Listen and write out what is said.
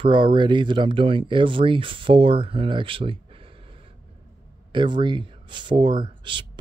Already that I'm doing every four, and actually every four.